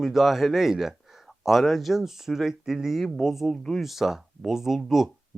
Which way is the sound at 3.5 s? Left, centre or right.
Centre.